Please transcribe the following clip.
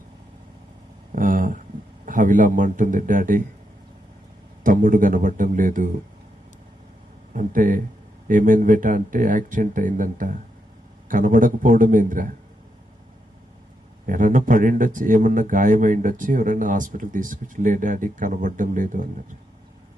హవిలమ్మ అంటుంది, డాడీ తమ్ముడు కనబడటం లేదు అంటే, ఏమైంది బేటా అంటే యాక్సిడెంట్ అయిందంట. కనబడకపోవడం ఏంద్రా, ఎవరన్నా పడిండొచ్చు, ఏమన్నా గాయమైండొచ్చు, ఎవరైనా హాస్పిటల్ తీసుకొచ్చి, లే డాడీ కనబడడం లేదు అన్నారు.